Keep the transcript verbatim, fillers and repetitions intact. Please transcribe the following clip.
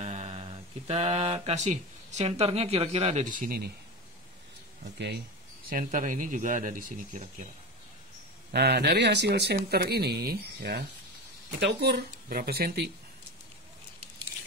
Nah, kita kasih senternya kira-kira ada di sini nih. Oke, center ini juga ada di sini kira-kira. Nah, dari hasil center ini ya, kita ukur berapa senti.